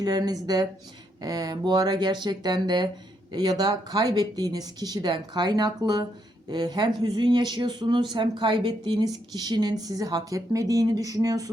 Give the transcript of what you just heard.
İlişkilerinizde bu ara gerçekten de ya da kaybettiğiniz kişiden kaynaklı hem hüzün yaşıyorsunuz hem kaybettiğiniz kişinin sizi hak etmediğini düşünüyorsunuz.